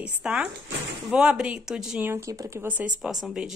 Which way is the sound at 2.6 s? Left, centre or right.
Right.